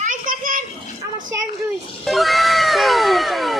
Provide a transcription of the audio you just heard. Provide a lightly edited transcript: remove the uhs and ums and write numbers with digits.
দেখেন আমার স্যান্ডউইচ।